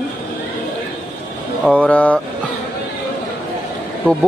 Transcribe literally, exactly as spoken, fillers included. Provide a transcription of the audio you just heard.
और तो।